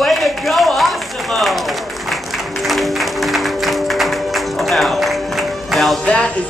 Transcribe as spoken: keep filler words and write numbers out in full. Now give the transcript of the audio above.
Way to go, Asimo! Wow. Now that is